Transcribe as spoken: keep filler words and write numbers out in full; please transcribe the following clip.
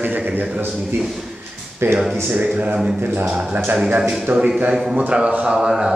Que ella quería transmitir, pero aquí se ve claramente la, la calidad pictórica y cómo trabajaba la,